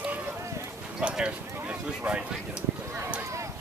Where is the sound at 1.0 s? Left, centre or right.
Centre.